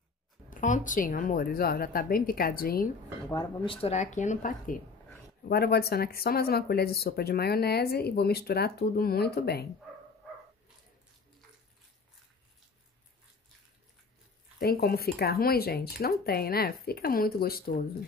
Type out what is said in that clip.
Prontinho, amores, ó, já tá bem picadinho. Agora eu vou misturar aqui no patê. Agora eu vou adicionar aqui só mais uma colher de sopa de maionese e vou misturar tudo muito bem. Tem como ficar ruim, gente? Não tem, né? Fica muito gostoso.